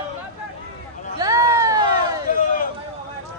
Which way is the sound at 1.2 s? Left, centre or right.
Centre.